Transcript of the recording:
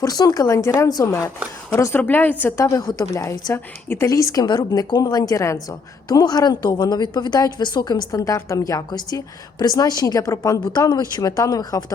Форсунки Ландірензо Мед розробляються та виготовляються італійським виробником Ландірензо, тому гарантовано відповідають високим стандартам якості, призначені для пропан-бутанових чи метанових.